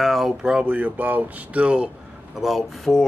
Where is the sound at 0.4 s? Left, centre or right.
Centre.